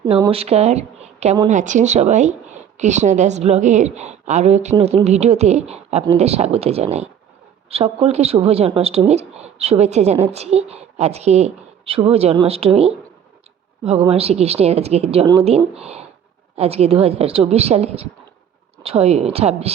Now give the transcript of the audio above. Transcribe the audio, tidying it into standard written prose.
নমস্কার, কেমন আছেন সবাই? কৃষ্ণা দাস ব্লগের আরও একটি নতুন ভিডিওতে আপনাদের স্বাগত জানাই। সকলকে শুভ জন্মাষ্টমীর শুভেচ্ছা জানাচ্ছি। আজকে শুভ জন্মাষ্টমী, ভগবান শ্রীকৃষ্ণের আজকে জন্মদিন। আজকে 2024 সালের 26।